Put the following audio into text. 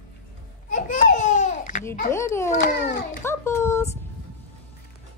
I did it! You did it! Bubbles!